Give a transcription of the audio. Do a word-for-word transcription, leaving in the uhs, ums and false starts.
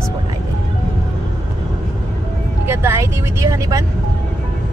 Passport I D. You got the I D with you, honey bun?